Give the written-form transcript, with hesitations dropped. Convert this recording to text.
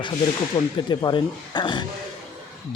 প্রসাদের কুপন পেতে পারেন।